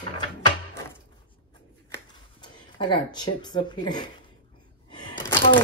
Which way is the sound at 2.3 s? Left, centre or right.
Centre.